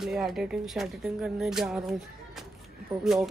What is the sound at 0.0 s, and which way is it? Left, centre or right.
Speech, centre.